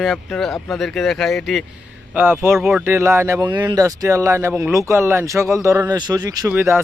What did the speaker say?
আপনাদেরকে দেখাই, এটি 440 লাইন এবং ইন্ডাস্ট্রিয়াল লাইন এবং লোকাল লাইন, সকল ধরনের সুযোগ সুবিধা।